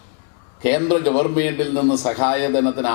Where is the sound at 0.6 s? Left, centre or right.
Centre.